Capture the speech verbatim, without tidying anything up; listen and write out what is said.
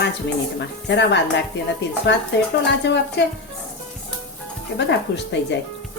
પાંચ મિનિટમાં, જરા વાર લાગતી નથી. સ્વાદ તો એટલો લાજવાબ છે કે બધા ખુશ થઈ જાય.